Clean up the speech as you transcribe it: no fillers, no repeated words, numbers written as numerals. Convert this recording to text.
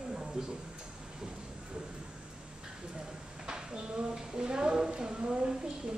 裏をもう一匹。